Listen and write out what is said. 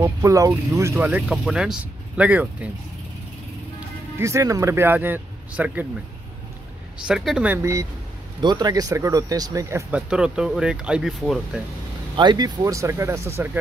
Pull out used वाले components लगे होते हैं। तीसरे नंबर पे आ जाएं सर्किट में। सर्किट में भी दो तरह के सर्किट होते हैं, इसमें एक F72 होता है और एक IB4 होता है। IB4 circuit ऐसा सर्किट।